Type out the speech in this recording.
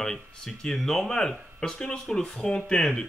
Ce qui est normal, parce que lorsque le front-end